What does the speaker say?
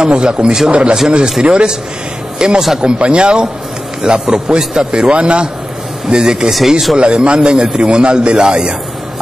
La Comisión de Relaciones Exteriores hemos acompañado la propuesta peruana desde que se hizo la demanda en el Tribunal de La Haya.